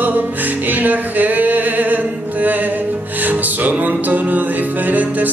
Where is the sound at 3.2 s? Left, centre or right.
Right.